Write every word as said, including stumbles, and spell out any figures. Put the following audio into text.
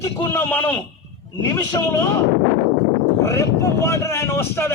బ్రతికున్న మనం నిమిషంలో రెప్పపాటున ఆయన వస్తాడు.